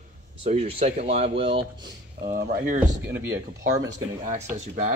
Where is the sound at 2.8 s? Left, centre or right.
Centre.